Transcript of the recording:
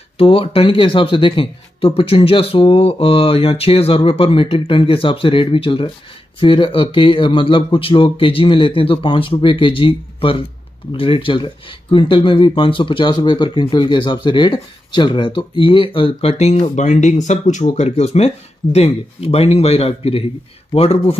तो टन के हिसाब से देखें तो 5500 या 6000 रुपये पर मीट्रिक टन के हिसाब से रेट भी चल रहा है। फिर मतलब कुछ लोग केजी में लेते हैं तो 5 रुपये केजी पर रेट चल रहा है। क्विंटल में भी 550 रुपये पर क्विंटल के हिसाब से रेट चल रहा है। तो ये कटिंग, बाइंडिंग सब कुछ वो करके उसमें देंगे, बाइंडिंग वायर आपकी रहेगी, वाटर प्रूफ।